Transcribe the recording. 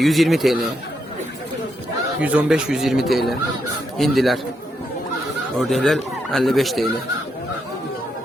120 TL. 115-120 TL. Hindilər. Ördəklər 55 TL.